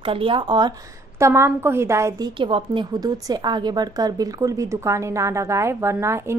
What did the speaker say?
कर लिया और तमाम को हिदायत दी कि वो अपने हुदूद से आगे बढ़कर बिल्कुल भी दुकानें ना लगाए, वरना इन।